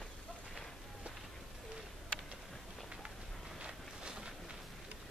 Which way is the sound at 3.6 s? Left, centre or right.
Right.